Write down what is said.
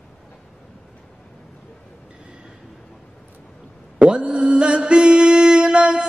والذين.